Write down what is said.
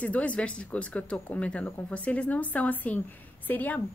Esses dois versículos que eu estou comentando com você, eles não são assim, seria